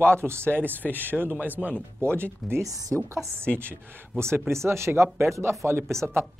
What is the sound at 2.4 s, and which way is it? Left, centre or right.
Speech, centre.